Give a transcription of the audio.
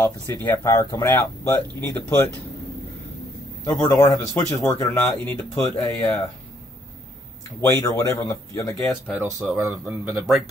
Off and see if you have power coming out. But you need to put, in order to learn if the switch is working or not, you need to put a weight or whatever on the gas pedal, so on the brake.